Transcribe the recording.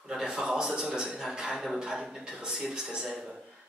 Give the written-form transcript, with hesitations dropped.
Unter der Voraussetzung, dass der Inhalt keinen der Beteiligten interessiert, ist derselbe.